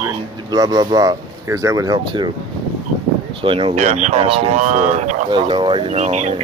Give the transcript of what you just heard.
Blah, blah, blah. Because that would help too. So I know who I'm asking for. Because, you know.